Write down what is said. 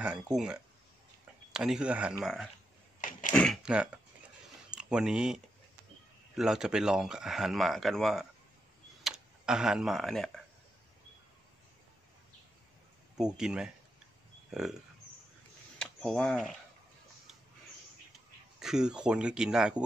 หารกุ้งอ่ะ อันนี้คืออาหารหมา นะ วันนี้เราจะไปลองกับอาหารหมากันว่า อาหารหมาเนี่ย ปูกินไหม เออ เพราะว่า คือคนก็กินได้กู